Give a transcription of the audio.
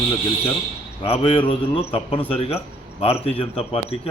గెలిచారు. రాబోయే రోజుల్లో తప్పనిసరిగా భారతీయ జనతా పార్టీకి.